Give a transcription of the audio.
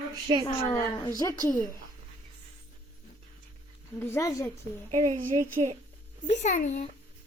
Jack. Oo, Jackie. Güzel Jackie. Evet, Jackie. Bir saniye.